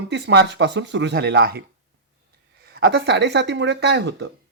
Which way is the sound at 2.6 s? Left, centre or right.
Right.